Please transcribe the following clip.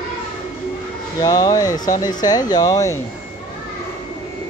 Rồi, Sony xé rồi.